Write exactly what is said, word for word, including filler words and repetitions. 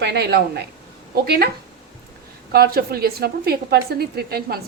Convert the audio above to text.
పైన ఇలా ఉన్నాయి, ఓకేనా? కార్డ్ షఫుల్ చేసినప్పుడు మీ యొక్క పర్సన్ని త్రీ టైమ్స్ మనసు.